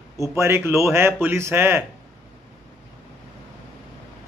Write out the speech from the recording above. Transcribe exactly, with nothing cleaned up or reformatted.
ऊपर एक लो है, पुलिस है।